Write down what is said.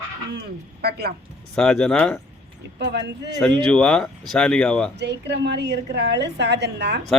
பார்க்கலாம். சாஜனா இப்ப வந்து சஞ்சுவா ஷானிகாவா? ஜெயிக்கிற மாதிரி இருக்கிற ஆளு சாஜன் தான்.